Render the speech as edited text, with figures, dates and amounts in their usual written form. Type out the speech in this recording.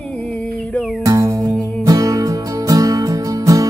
Đâu.